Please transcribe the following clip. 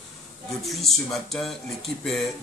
Depuis ce matin, l'équipe est